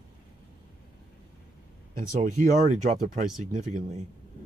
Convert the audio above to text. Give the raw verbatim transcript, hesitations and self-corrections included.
And so he already dropped the price significantly.